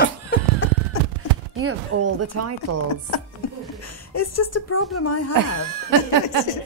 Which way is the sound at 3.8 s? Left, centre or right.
Left.